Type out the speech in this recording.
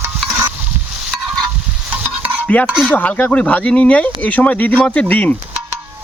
পেঁয়াজ কিন্তু হালকা করে ভাজি নিয়ে নেই। এই সময় দিয়ে দিব হচ্ছে ডিম।